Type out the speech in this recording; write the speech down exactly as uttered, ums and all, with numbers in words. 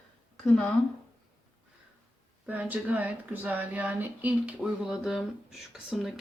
Kına bence gayet güzel. Yani ilk uyguladığım şu kısımdaki